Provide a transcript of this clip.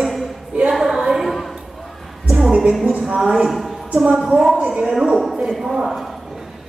เสียหาย เจ้านี่เป็นผู้ชาย จะมาท้องได้ไงล่ะลูก เสด็จพ่อ